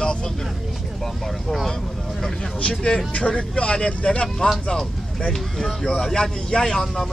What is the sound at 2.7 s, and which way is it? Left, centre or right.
Speech, centre.